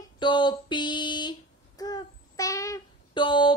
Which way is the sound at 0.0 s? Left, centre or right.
Centre.